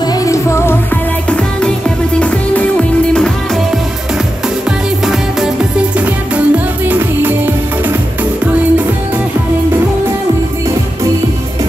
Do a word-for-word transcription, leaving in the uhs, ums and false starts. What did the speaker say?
Waiting for. I like it sunny, everything shiny, wind in my hair. Party forever, dancing together, love in the air. Pulling the cellar, hiding the moonlight, we be happy.